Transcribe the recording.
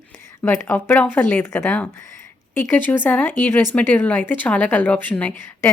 But అప్పుడు offer లేదు కదా. ఇక్కడ చూసారా, ఈ డ్రెస్ మెటీరియల్లో అయితే చాలా కలర్ ఆప్షన్ ఉన్నాయి.